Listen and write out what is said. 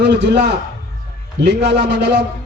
జిల్లా లింగాల మండలం.